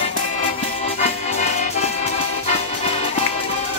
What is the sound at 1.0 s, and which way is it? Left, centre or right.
Music, left.